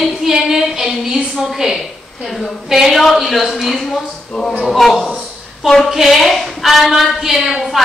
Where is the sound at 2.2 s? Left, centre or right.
Centre.